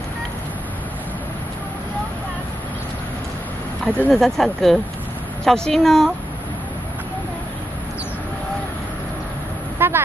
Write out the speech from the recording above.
还真的在唱歌，小心哦！爸爸。